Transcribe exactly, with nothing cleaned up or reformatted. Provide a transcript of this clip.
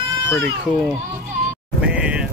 Pretty cool. Man.